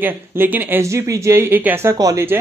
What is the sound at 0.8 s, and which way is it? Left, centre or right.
Speech, right.